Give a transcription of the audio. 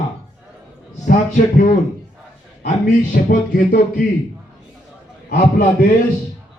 साक्ष ठेवून आम्ही शपथ घेतो की आपला देश.